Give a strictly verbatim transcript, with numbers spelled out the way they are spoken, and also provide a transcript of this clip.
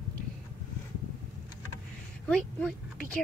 Wait, wait, be careful.